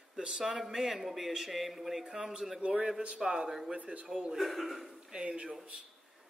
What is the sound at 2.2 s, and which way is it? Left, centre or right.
Speech, right.